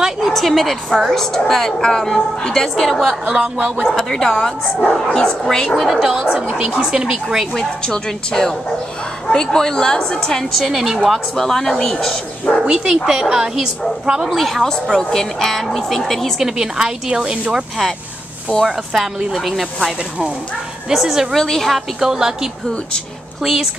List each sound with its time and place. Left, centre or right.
0.3 s a woman's voice: centre
3.3 s speech: centre
3.8 s a woman's voice: centre
5.8 s speech: centre
6.0 s a woman's voice: centre
7.8 s a woman's voice: centre
10.5 s a woman's voice: centre
12.6 s a woman's voice: centre
14.3 s speech: centre
16.3 s a woman's voice: centre
19.3 s speech: centre
20.9 s speech: centre
21.4 s speech: centre
22.0 s a woman's voice: centre